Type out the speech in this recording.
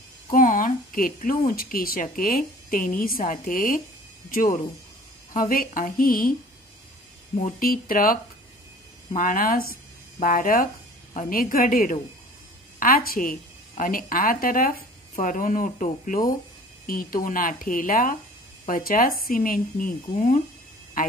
કોણ કેટલું ઊંચકી શકે તેની સાથે જોડો. હવે અહીં મોટી ટ્રક, માણસ, બાળક અને ગધેડો આ છે અને આ તરફ ફળોનો ટોપલો, ઈંટોના ઠેલા, 50 સિમેન્ટની ગુણ.